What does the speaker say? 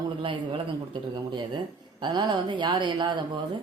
அவங்களுக்கெல்லாம் இது விளக்கம் கொடுத்துட்டு இருக்க முடியாது. அதனால் வந்து யாரும் இல்லாத போது.